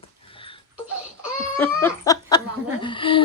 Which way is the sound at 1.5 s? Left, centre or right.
Centre.